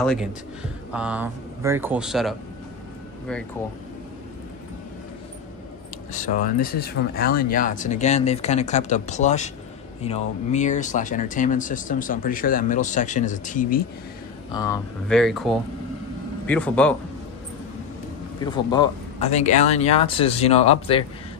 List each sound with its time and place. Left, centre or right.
0.0 s speech: centre
6.1 s speech: left
14.5 s speech: centre
18.4 s speech: centre